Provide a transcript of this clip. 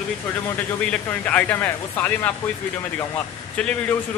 भी छोटे मोटे जो भी इलेक्ट्रॉनिक आइटम है वो सारे मैं आपको इस वीडियो में दिखाऊंगा। चलिए वीडियो को शुरू।